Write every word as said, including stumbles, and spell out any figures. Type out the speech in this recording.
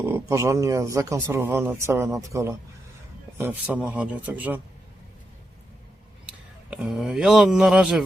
porządnie zakonserwowane całe nadkola w samochodzie. Także ja na razie.